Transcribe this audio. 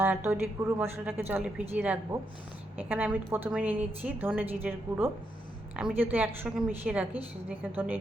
তৈরি গুঁড়ো মশলাটাকে জলে ভিজিয়ে রাখবো। এখানে আমি প্রথমে নিয়ে নিচ্ছি ধনে জিরের গুঁড়ো। আমি যেহেতু একসঙ্গে মিশিয়ে রাখি, সেখানে ধনে।